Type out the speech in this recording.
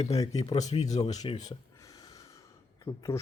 Видно, який просвіт залишився. Тут трошки.